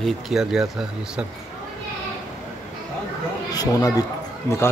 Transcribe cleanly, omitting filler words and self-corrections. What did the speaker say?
शहीद किया गया था। ये सब सोना भी निकाल।